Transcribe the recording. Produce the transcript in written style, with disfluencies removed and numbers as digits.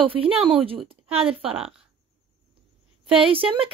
هنا موجود هذا الفراغ، فيسمى.